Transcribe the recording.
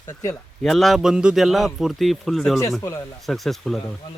ಸತ್ತಿಲ್ಲ. ಎಲ್ಲ ಬಂದುದೆಲ್ಲ ಪೂರ್ತಿ full development. Successful ಎಲ್ಲ. ಸಕ್ಸಸ್ಫುಲ್ ಅದಾವೆ. ಒಂದು.